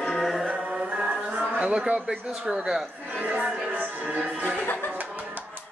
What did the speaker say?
And look how big this girl got.